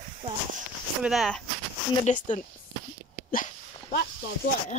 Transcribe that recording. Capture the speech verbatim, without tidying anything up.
Where? Over there, in the distance. That's barbed wire.